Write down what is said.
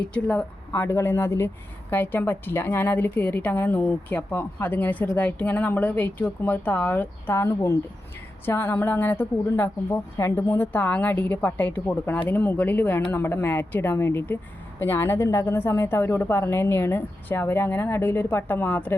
വെയിറ്റുള്ള ആടുകളെയൊന്നും അതിൽ കയറ്റാൻ പറ്റില്ല. ഞാനതിൽ കയറിയിട്ട് അങ്ങനെ നോക്കി. അപ്പോൾ അതിങ്ങനെ ചെറുതായിട്ട് ഇങ്ങനെ നമ്മൾ വെയിറ്റ് വെക്കുമ്പോൾ അത് താന്ന് പോകുന്നുണ്ട്. പക്ഷേ നമ്മൾ അങ്ങനത്തെ കൂടുണ്ടാക്കുമ്പോൾ 2-3 താങ്ങ് അടിയിൽ പട്ടയിട്ട് കൊടുക്കണം. അതിന് മുകളിൽ വേണം നമ്മുടെ മാറ്റ് ഇടാൻ വേണ്ടിയിട്ട്. അപ്പോൾ ഞാനത് ഉണ്ടാക്കുന്ന സമയത്ത് അവരോട് പറഞ്ഞു തന്നെയാണ്. പക്ഷേ അവരങ്ങനെ നടുവിലൊരു പട്ട മാത്രമേ.